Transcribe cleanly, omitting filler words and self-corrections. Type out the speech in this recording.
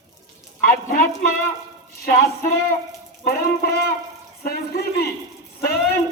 अध्यात्म, शास्त्र, परंपरा, संस्कृती, सण.